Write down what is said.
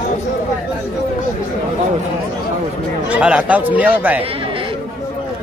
شحال عطاو؟ 48.